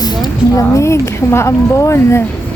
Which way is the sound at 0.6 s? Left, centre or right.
Left.